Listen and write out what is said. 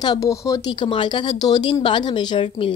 था, बहुत ही कमाल का था। 2 दिन बाद हमें शर्ट मिल।